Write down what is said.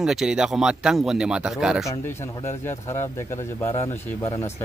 چلی؟ دا خو ما تنګ غوندې ما ته ښکاره شو. کنډیشن خو ډېر زیات خراب دی، کله چې باران وشي بره.